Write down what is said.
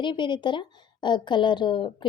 ಬೇರೆ ಬೇರೆ ಥರ ಕಲರ್.